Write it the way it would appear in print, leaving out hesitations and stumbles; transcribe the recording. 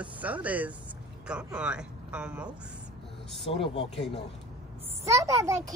The soda is gone, almost. Soda volcano. Soda.